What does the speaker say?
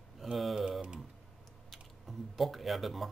Bockerde machen.